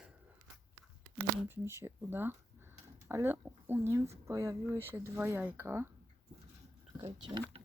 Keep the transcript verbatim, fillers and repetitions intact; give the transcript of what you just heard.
Nie wiem, czy mi się uda, ale u nimf pojawiły się dwa jajka. Czekajcie.